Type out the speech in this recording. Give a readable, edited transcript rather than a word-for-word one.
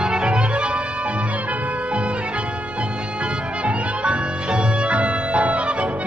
(no speech)